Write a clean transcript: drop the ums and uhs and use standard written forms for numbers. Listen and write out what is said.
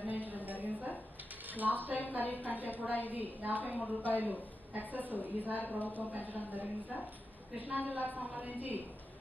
నిర్ణయించడం జరిగింది sir. Last time kharif కంటే కూడా ఇది 53 రూపాయలు ఎక్సెస్ ఈసారి ప్రభుత్వం పెంచడం జరిగింది సార్. కృష్ణా జిల్లాకు సంబంధించి.